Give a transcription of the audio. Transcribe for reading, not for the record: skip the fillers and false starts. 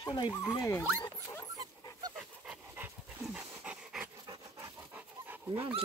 Ăla-i bled. N-am ce.